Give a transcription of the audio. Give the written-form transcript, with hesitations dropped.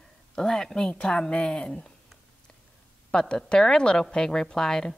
Let me come in." But the third little pig replied,